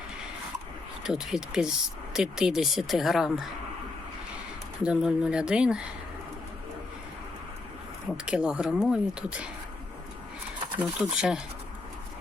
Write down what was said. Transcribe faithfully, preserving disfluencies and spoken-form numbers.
Тут від п'ятдесяти грам до нуль нуль один. От кілограмові тут. Ну, тут же.